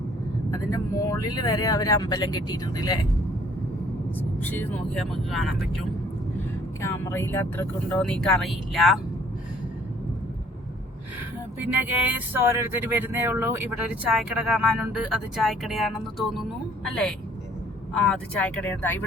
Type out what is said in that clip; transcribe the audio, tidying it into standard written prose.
അതിന്റെ മുകളിൽ വരെ അവർ അമ്പലം കെട്ടിയിട്ടുണ്ട് അല്ലേ? സൂക്ഷിച്ച് നോക്കിയാൽ നമുക്ക് കാണാൻ പറ്റും. ക്യാമറയിൽ അത്രക്കുണ്ടോന്ന് എനിക്കറിയില്ല. പിന്നെ ഗേസ്, ഓരോരുത്തർ വരുന്നേ ഉള്ളൂ. ഇവിടെ ഒരു ചായക്കട കാണാനുണ്ട്. അത് ചായക്കടയാണെന്ന് തോന്നുന്നു അല്ലേ? ആ, അത് ചായക്കടയാണ്. ഇവിടെ.